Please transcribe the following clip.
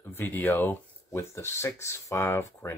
video with the 6.5 grain.